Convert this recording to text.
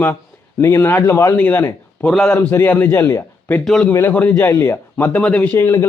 நீங்க இந்த நாட்டில் வாழ்ந்தீங்க தானே, பொருளாதாரம் சரியா இருந்துச்சா இல்லையா? பெட்ரோலுக்கு விலை குறைஞ்சிச்சா இல்லையா? மற்ற மற்ற விஷயங்களுக்கு.